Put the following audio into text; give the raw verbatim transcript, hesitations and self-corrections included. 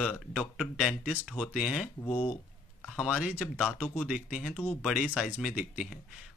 Doctor dentist होते हैं वो हमारे जब दांतों को देखते हैं तो वो बड़े साइज़ में देखते हैं।